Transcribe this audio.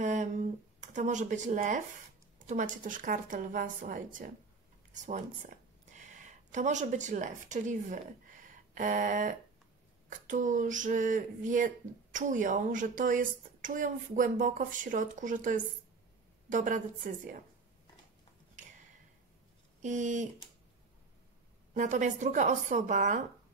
To może być lew. Tu macie też kartę lwa, słuchajcie. Słońce. To może być lew, czyli wy, którzy czują, że to jest, czują głęboko w środku, że to jest dobra decyzja. I natomiast druga osoba